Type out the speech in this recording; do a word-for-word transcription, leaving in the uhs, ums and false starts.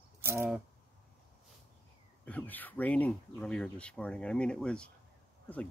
Uh, it was raining earlier this morning. I mean, it was, it was like